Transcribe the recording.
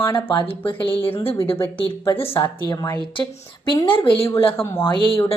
பாதிப்புகளிலிருந்து விடுபட்டிருப்பது சாத்தியமாயிற்று. பின்னர் வெளி உலகம் மாயையுடன்.